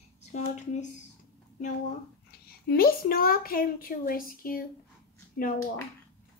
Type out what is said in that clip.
Smiled Miss Noah. Miss Noah came to rescue Noah.